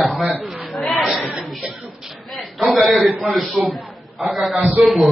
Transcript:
Amen. Quand vous allez reprendre le psaume,